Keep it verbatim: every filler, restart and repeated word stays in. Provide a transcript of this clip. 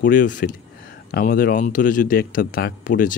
করেও ফেলি, আমাদের অন্তরে যদি একটা দাগ পড়ে যায়।